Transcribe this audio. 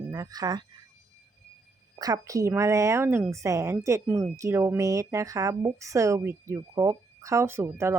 นะคะ ขับขี่มาแล้ว 170,000 กิโลเมตรนะคะ book service อยู่ครบ เข้าศูนย์ตลอด